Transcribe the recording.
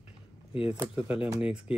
ये सबसे पहले हमने इसकी।